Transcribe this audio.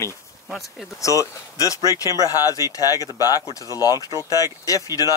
So this brake chamber has a tag at the back, which is a long stroke tag. If you did not